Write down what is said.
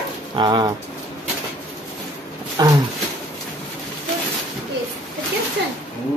Ah. Is the kitchen.